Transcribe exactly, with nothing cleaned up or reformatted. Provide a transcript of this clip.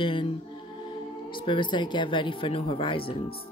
Spirit said, get ready for new horizons.